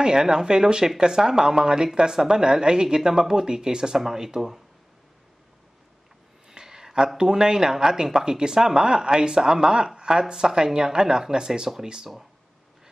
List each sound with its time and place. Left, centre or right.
0.0 s speech: centre
6.5 s a sound: centre
7.2 s speech: centre